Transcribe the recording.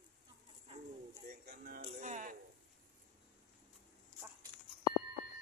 โอ้ แดงข้างหน้าเลย